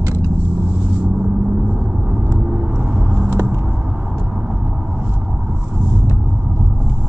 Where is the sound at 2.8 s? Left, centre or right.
Right.